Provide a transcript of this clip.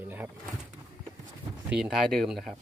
นะครับ ซีลท้ายเดิมนะครับ